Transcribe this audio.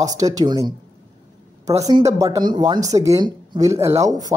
Faster tuning. Pressing the button once again will allow